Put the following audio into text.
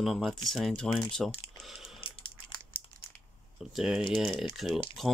Them at the same time. So up there, yeah, it comes.